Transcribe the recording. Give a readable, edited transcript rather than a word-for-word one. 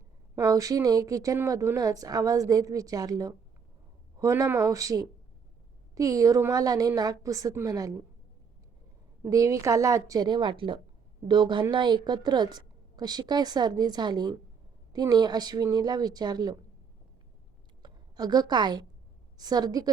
मावशीने किचनमधूनच आवाज देत विचारलं. हो ना मावशी, ती रुमालाने नाक पुसत म्हणाली. देविकाला आश्चर्य वाटलं. दोघांना एकत्रच कशी काय सर्दी झाली? तिने अश्विनीला विचारलं. अगं काय सर्दी?